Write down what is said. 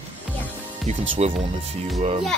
Yeah. You can swivel them if you. Yeah.